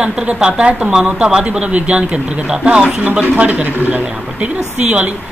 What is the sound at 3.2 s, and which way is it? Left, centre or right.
A man's voice, right.